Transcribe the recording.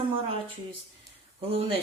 Заморачуюсь. Головне,